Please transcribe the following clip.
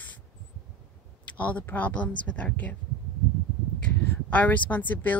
All the problems with our gift. Our responsibility.